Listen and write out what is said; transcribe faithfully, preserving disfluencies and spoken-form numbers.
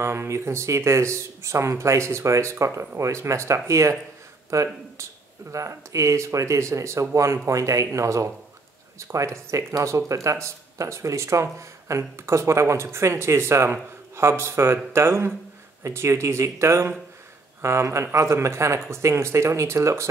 Um, you can see there's some places where it's got where it's messed up here, but that is what it is, and it's a one point eight nozzle. It's quite a thick nozzle, but that's that's really strong. And because what I want to print is um, hubs for a dome, a geodesic dome, um, and other mechanical things, they don't need to look so